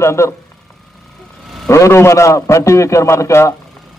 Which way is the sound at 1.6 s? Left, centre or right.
Left.